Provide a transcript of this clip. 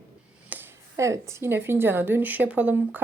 Evet, yine fincana dönüş yapalım.